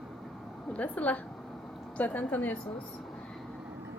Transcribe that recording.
Bu da Sıla. Zaten tanıyorsunuz.